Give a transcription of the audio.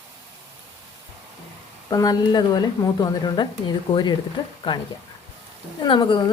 ഇപ്പം നല്ലതുപോലെ മൂത്ത് വന്നിട്ടുണ്ട്. ഇനി ഇത് കോരിയെടുത്തിട്ട് കാണിക്കാം. ഇനി നമുക്കിതൊന്ന്